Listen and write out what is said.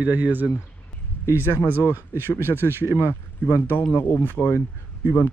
Wieder hier sind. Ich sag mal so, ich würde mich natürlich wie immer über einen Daumen nach oben freuen, über einen